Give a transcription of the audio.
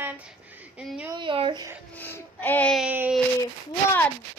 In New York, a flood.